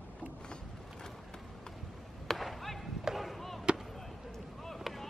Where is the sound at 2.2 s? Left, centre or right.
Centre.